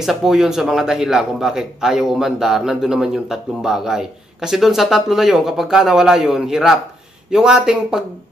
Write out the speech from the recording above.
Isa po yun sa mga dahilan kung bakit ayaw umandar, nandun naman yung tatlong bagay. Kasi doon sa tatlo na yun, kapag ka nawala yun, hirap. Yung ating pag